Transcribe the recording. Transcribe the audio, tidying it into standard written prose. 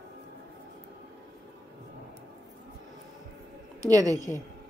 ये देखिए।